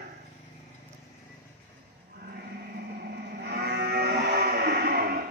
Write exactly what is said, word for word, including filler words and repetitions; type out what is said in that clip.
(no speech)